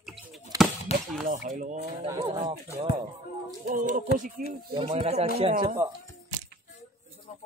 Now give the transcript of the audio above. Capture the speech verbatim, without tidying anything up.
Ilaha illallah. Oh, rego siki. Ya mau rasa sajian kok.